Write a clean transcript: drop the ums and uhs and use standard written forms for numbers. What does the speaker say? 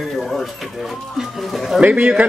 Maybe you can.